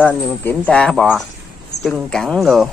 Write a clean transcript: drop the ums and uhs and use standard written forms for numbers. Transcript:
Lên mình kiểm tra bò chân cẳng đồ.